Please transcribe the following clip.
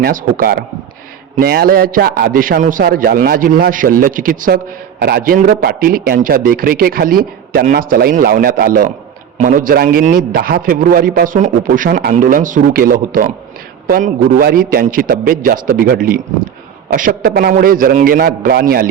होकार. न्यायालयाच्या आदेशानुसार जालना जिल्हा शल्यचिकित्सक राजेंद्र पाटील यांच्या देखरेखीखाली त्यांना सलाईन लावण्यात आलं. मनोज जरांगेंनी 10 फेब्रुवारीपासून उपोषण आंदोलन सुरू केलं होतं, पण गुरुवारी त्यांची तब्येत जास्त बिघडली. अशक्तपणामुळे जरांगेंना ग्लानी आली.